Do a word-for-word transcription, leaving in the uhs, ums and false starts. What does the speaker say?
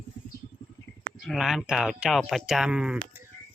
ร้านเก่าเจ้าประจำ